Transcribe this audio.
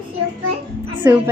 Super.